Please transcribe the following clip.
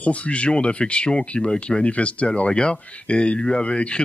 Profusion d'affection qui manifestait à leur égard, et il lui avait écrit.